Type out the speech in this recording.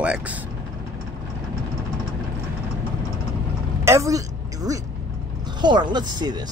Hold on, let's see this.